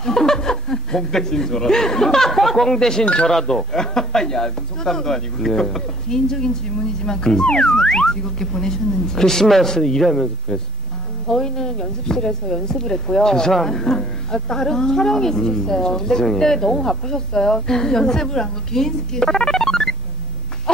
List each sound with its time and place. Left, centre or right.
0.0 s speech: centre